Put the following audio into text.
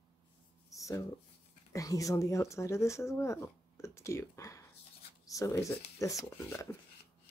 So, and he's on the outside of this as well. That's cute. So is it this one then?